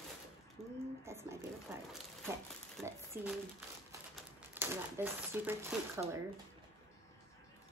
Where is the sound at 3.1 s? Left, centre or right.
Right.